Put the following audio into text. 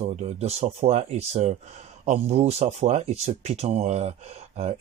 So the software is a homebrew software. It's a Python.